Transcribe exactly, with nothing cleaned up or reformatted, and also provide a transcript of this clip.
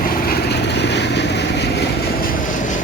(no speech)